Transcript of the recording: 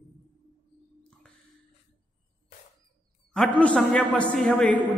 આટલું સમજ્યા પછી હવે.